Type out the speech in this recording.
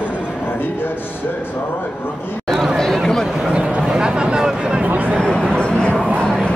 And he gets 6. All right, rookie. Come on. I thought that would be like.